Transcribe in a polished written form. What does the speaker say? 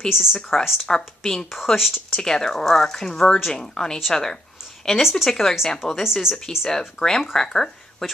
Pieces of crust are being pushed together or are converging on each other. In this particular example, this is a piece of graham cracker, which